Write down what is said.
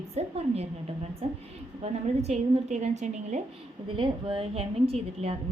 Tips പറഞ്ഞു തരുന്നു കേട്ടോ ഫ്രണ്ട്സ്. അപ്പോൾ നമ്മളിത് ചെയ്ത് നിർത്തിയേക്കാന്ന് വെച്ചിട്ടുണ്ടെങ്കിൽ ഇതിൽ ഹെമ്മിങ് ചെയ്തിട്ടില്ല.